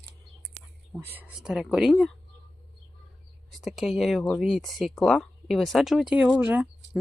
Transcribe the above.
Ось старе коріння. Ось таке я його відсікла і висаджувати його вже.